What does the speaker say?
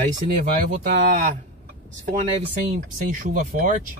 Aí se nevar eu vou tá... Se for uma neve sem chuva forte,